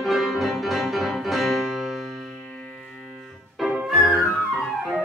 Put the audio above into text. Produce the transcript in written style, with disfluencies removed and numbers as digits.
(no speech)